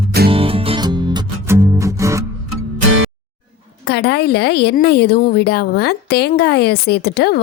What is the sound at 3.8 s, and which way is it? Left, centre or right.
Speech, left.